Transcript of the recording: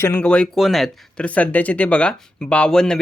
गवई कोण आहेत? तर सध्याचे ते बघा 52वे.